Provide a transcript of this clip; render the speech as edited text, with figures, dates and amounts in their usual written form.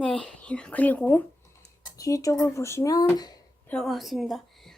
네, 그리고 뒤 쪽을 보시면 별거 없습니다.